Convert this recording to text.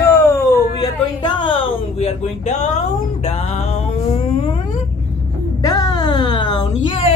We are going down. We are going down, down, down. Yeah.